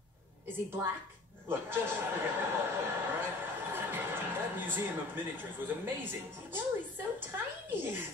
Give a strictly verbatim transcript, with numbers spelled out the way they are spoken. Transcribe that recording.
Is he black? Look, just forget the whole thing, all right? That museum of miniatures was amazing. I know, he's so tiny.